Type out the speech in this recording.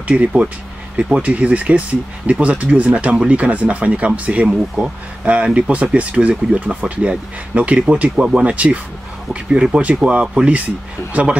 Ripoti hizi kesi ndiposa tujue zinatambulika na zinafanyika sehemu huko, ndiposa pia situweze kujua tunafuatiliaje. Na ukiripoti kwa bwana chifu, ukiripoti kwa polisi, kwa sababu.